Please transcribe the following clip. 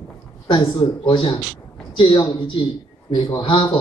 但是我想借用一句美国哈佛。